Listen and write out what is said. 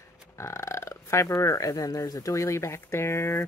fiber, and then there's a doily back there.